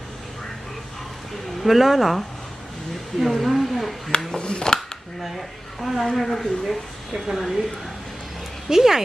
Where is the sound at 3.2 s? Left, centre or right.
Centre.